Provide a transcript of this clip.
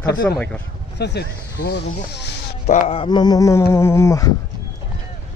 ཐར་ས་མ་གྱུར། ད་མ་མ་མ།